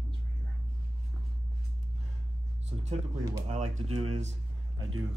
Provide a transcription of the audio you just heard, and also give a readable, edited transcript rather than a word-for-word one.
It's right here. So typically what I like to do is I do